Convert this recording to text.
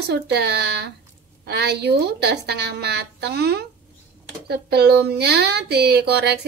Sudah layu, sudah setengah mateng. Sebelumnya dikoreksi.